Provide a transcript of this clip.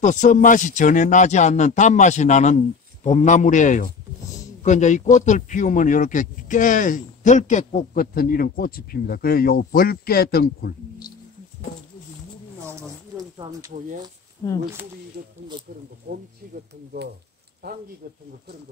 또 쓴맛이 전혀 나지 않는 단맛이 나는 봄나물이에요. 그 이제 이 꽃을 피우면 이렇게 들깨꽃 같은 이런 꽃이 핍니다. 그래서 요 벌깨 덩쿨. 여기 물이 나오는 이런 장소에 어수리 같은 거 그런 거, 곰치 같은 거, 당귀 같은 거 그런 거.